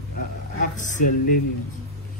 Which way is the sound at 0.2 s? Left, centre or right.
Left.